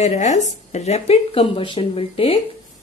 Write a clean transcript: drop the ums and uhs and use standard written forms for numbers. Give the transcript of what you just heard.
Whereas rapid combustion will take